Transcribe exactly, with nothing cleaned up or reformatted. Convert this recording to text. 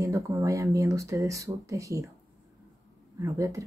Viendo cómo vayan viendo ustedes su tejido. Bueno, voy a terminar.